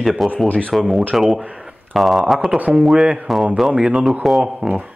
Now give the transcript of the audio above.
Poslúži svojmu účelu. A ako to funguje? Veľmi jednoducho.